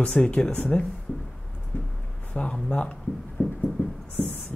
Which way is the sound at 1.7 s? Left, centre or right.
Left.